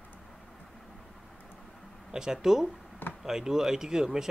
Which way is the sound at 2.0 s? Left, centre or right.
Centre.